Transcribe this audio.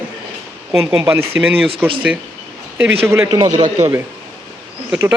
কোন কোম্পানির cement use করছে, এই বিষয়গুলো একটু নজর রাখতে হবে। তো টোটাল।